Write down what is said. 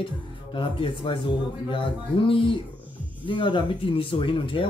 Dann habt ihr zwei so, ja, Gummidinger, damit die nicht so hin und her.